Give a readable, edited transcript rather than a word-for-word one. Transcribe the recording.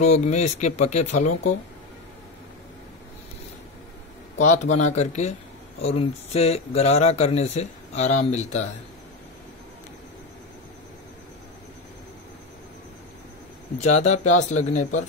रोग में इसके पके फलों को क्वाथ बना करके और उनसे गरारा करने से आराम मिलता है। ज़्यादा प्यास लगने पर।